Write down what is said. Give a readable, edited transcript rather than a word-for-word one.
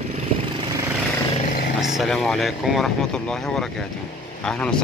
السلام عليكم ورحمة الله وبركاته. أهلا.